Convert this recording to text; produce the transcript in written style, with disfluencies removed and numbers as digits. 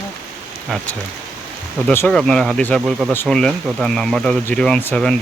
আচ্ছা, তো দর্শক, আপনারা হাদিস আপুর কথা শুনলেন। তো তার নাম্বারটা হচ্ছে 017।